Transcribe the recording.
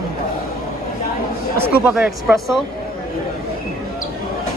A scoop of espresso.